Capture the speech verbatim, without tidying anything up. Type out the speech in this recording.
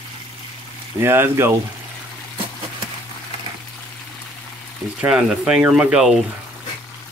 Yeah, it's gold. He's trying to finger my gold.